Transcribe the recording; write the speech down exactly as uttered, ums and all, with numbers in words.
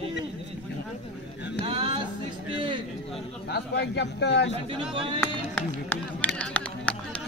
Last point captain.